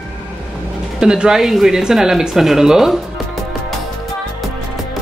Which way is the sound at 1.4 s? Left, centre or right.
Centre.